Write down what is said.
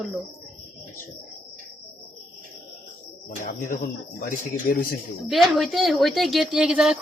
করলো। আচ্ছা, মানে আপনি তখন বাড়ি থেকে বের হয়েছেন কি? বের হইতে হইতে গেট এক জায়গায়।